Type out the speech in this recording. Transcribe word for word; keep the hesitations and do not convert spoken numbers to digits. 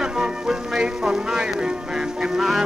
Monk was made for an Irishman, and I.